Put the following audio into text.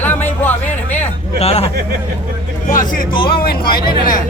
ล่าไม่พ่อแม่นะแม่ ตาละ พ่อซื้อตัวมาเว้นหอยได้น่ะนะ